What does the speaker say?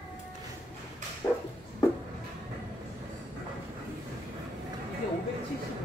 이게 575.